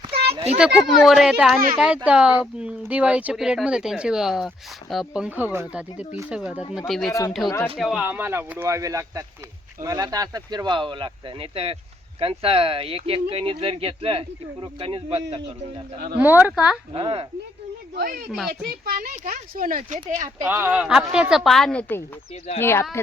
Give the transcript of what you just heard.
इथं खूप मोर आहेत आणि काय दिवाळीच्या पिरियड मध्ये त्यांचे पंख गळतात, इथे पिसं गळतात, मग ते वेचून ठेवतात. तेव्हा आम्हाला उडवावे लागतात ते. मला तर असं फिरवावं लागतं, नाही तर कंचा एक एक कणीस जर घेतलं की पुरं कणीस बत्त करून जातात. मोर का? हा. याचे पान आहे का सोन्याचे ते? हा. आपट्याचं पान आहे ते. ते हे आपट्या.